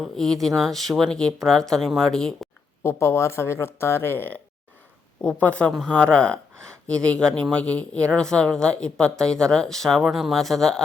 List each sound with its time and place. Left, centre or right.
0.0 s speech: centre
2.8 s speech: left
5.2 s speech: centre